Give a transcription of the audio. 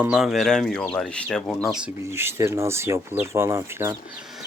Anlam veremiyorlar işte bu nasıl bir iştir, nasıl yapılır falan filan.